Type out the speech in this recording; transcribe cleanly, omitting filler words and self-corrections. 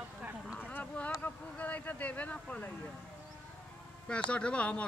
हमरा बुढ़वा का पुग गेलै तऽ देबे ना कलै। 65 हमर।